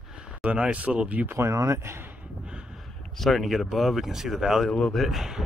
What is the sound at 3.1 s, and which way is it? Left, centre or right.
Speech, centre.